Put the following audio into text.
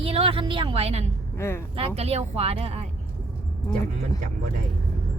นี่รถคันเลี่ยงไว้นั่น เออ แล้วก็เลี้ยวขวาเด้อไอ้ จำมันจำบ่ได้